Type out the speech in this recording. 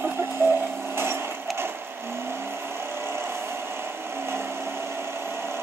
(no speech)